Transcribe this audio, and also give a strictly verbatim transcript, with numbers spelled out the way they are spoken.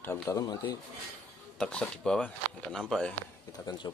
Dalam-dalam nanti tekset di bawah nggak nampak ya. Kita akan coba.